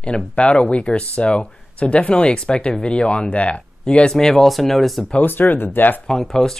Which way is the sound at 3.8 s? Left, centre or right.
Centre.